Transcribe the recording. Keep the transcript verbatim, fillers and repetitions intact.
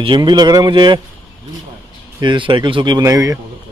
Gym भी लग रहा है मुझे ये, ये साइकिल सुकिल बनाई हुई है।